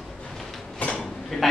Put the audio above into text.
Cái tay.